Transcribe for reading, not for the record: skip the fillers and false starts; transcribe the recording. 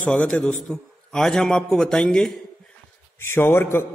स्वागत है दोस्तों। आज हम आपको बताएंगे शॉवर।